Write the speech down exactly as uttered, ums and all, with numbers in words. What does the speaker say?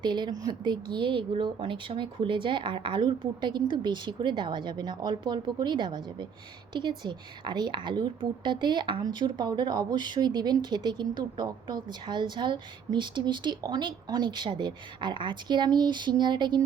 তেলের মধ্যে গিয়ে এগুলো অনেক সময় খুলে যায়। আর আলুর পুরটা কিন্তু বেশি করে দেওয়া যাবে না, অল্প অল্প করেই দেওয়া যাবে, ঠিক আছে। আর এই আলুর পুরটাতে আমচুর পাউডার অবশ্যই দিবেন, খেতে কিন্তু টক টক ঝাল ঝাল মিষ্টি মিষ্টি অনেক অনেক স্বাদের। আর আজকের আমি এই সিঙ্গারাটা কিন্তু।